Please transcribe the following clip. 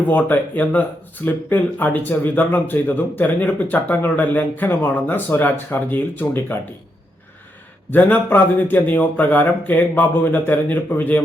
Vote എന്ന് സ്ലിപ്പിൽ അടിച്ച് വിതരണം ചെയ്തതും തെരഞ്ഞെടുപ്പ് ചട്ടങ്ങളുടെ ലംഘനമാണെന്ന് സ്വരാജ് ഹർജിയിൽ ചൂണ്ടിക്കാട്ടി. ജനപ്രാതിനിധ്യ നിയമപ്രകാരം കെ ബാബുവിന്റെ തെരഞ്ഞെടുപ്പ് വിജയം.